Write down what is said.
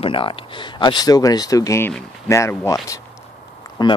Or not. I'm still going to still gaming, no matter what.